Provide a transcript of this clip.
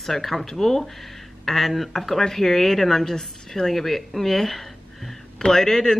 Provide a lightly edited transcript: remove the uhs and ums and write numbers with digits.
So comfortable, and I've got my period and I'm just feeling a bit meh, bloated and